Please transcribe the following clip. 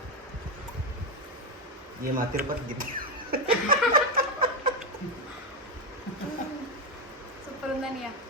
ఏమా తిరుపతి గిన్నె. సూపర్ ఉందని.